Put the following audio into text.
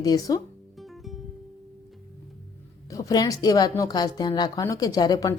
દઈશું. તો ફ્રેન્ડ્સ, એ વાતનું ખાસ ધ્યાન રાખવાનું કે જ્યારે પણ